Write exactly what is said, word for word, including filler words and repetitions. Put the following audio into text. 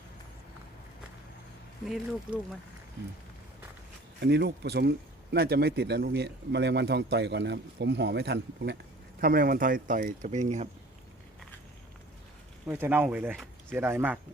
นี่ลูกลูกมัน อันนี้ลูกผสมน่าจะไม่ติดนะลูกนี้แมลงวันทองต่อยก่อนนะครับ ผมห่อไม่ทันพวกเนี้ยถ้าแมลงวันทองต่อยจะเป็นอย่างนี้ครับ ก็จะเน่าไปเลย เสียดายมาก